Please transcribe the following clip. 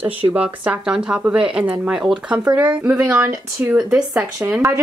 A shoebox stacked on top of it, and then my old comforter. Moving on to this section, I